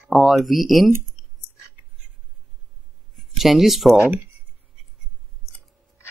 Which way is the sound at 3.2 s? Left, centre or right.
Centre.